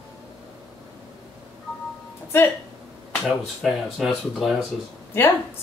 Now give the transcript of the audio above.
That's it. That was fast, and that's with glasses. Yeah.